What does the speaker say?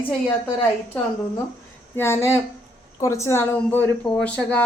ചെയ്യാത്തൊരു ഐറ്റമാണെന്ന് തോന്നുന്നു. ഞാൻ കുറച്ച് നാൾ മുമ്പ് ഒരു പോഷക.